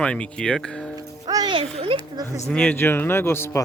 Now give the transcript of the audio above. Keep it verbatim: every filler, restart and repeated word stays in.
Trzymaj mi kijek. O Jezu, nie chcę dostać. Z niedzielnego spaceru.